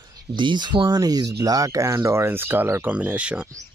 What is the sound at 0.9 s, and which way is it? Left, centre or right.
Speech, right.